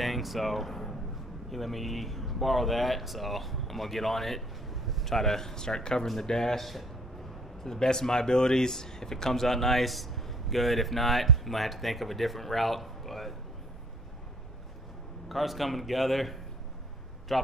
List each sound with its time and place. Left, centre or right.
0.0 s speech: centre
5.1 s speech: centre
6.6 s speech: centre
7.6 s speech: centre
15.2 s speech: centre